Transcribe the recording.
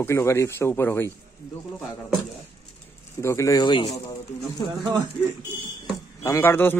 2 kilo करीब से ऊपर हो गई। 2 किलो क्या कर दो यार, 2 किलो ही हो गई। कम कर दो।